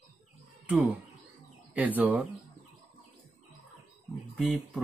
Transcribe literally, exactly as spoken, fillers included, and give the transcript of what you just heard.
Two এজৰ B.